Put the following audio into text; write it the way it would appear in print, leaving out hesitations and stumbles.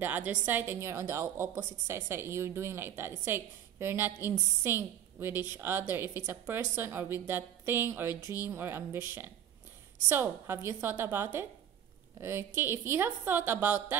The other side and you're on the opposite side, so you're doing like that. It's like you're not in sync with each other, if it's a person or with that thing or dream or ambition. So, have you thought about it? Okay, if you have thought about that,